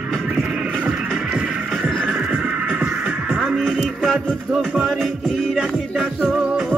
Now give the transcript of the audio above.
America যুদ্ধ করে Iraq দেশ।